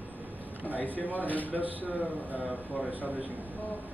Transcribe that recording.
ICMR helped us for establishing.